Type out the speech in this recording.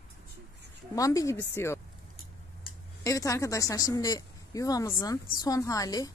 Bambi gibisi yok. Evet arkadaşlar, şimdi yuvamızın son hali.